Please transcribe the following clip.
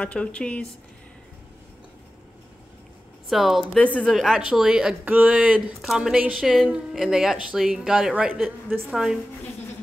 Nacho cheese. So this is actually a good combination, and they actually got it right this time.